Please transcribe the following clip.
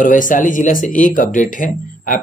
और वैशाली जिला से एक अपडेट है। आप।